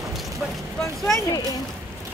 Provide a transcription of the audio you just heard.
Bueno, ¿con sueño? Sí.